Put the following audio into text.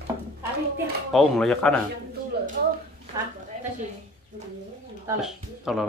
Ồ, là giặc nè. Tao là.